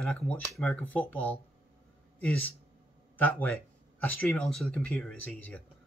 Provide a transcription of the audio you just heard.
And I can watch American football is that way. I stream it onto the computer, it's easier.